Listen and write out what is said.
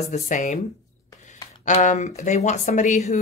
the same. They want somebody who